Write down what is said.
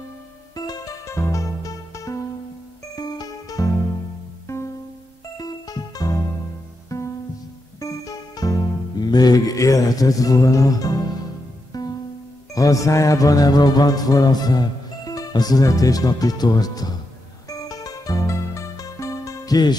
Még élhetett volna, ha a szájában nem robbant volna fel a születésnapi torta. Ki is